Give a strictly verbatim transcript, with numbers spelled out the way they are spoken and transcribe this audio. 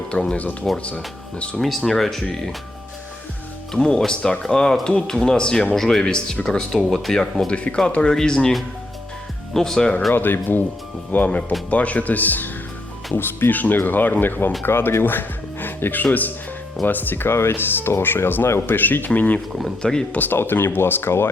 Електронний затвор — це несумісні речі. І тому ось так. А тут у нас є можливість використовувати як модифікатори різні. Ну все, радий був з вами побачитись. Успішних, гарних вам кадрів. Якщо щось вас цікавить з того, що я знаю, пишіть мені в коментарі, поставте мені, будь ласка, лайк.